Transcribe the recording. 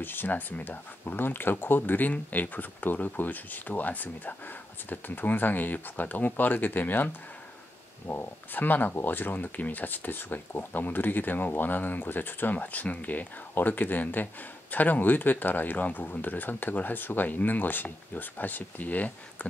보여주진 않습니다. 물론 결코 느린 AF 속도를 보여주지도 않습니다. 어찌됐든 동영상 AF가 너무 빠르게 되면 뭐 산만하고 어지러운 느낌이 자칫될 수가 있고, 너무 느리게 되면 원하는 곳에 초점을 맞추는 게 어렵게 되는데, 촬영 의도에 따라 이러한 부분들을 선택을 할 수가 있는 것이 EOS 80D의 큰